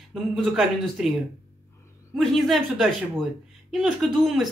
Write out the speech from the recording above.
На музыкальную индустрию. Мы же не знаем, что дальше будет. Немножко думай.